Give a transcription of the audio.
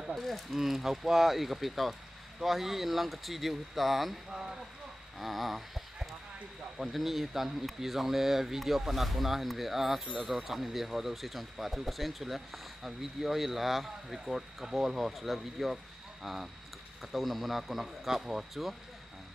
Haupa i ka pi to. Tua hi in lang ka chi diu hitan. Continue hitan ipi jong le video pana kona hin ve a, chule jo chan hin ve ho jouse chun kipa thu kasei in chule video hi la record kabol ho, chule video katouna muna kona kap ho chu.